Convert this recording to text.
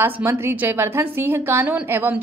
मंत्री जयवर्धन सिंह, कानून एवं।